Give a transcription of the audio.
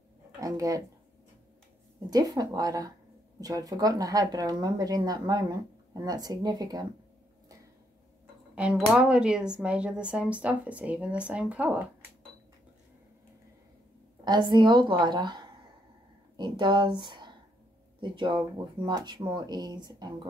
And get a different lighter, which I'd forgotten I had, but I remembered in that moment, and that's significant. And while it is made of the same stuff, it's even the same colour as the old lighter. It does the job with much more ease and